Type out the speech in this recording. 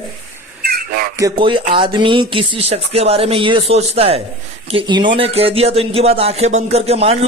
कि कोई आदमी किसी शख्स के बारे में ये सोचता है कि इन्होंने कह दिया तो इनकी बात आंखें बंद करके मान।